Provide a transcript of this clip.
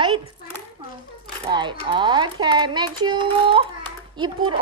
Right. Okay, make sure you put.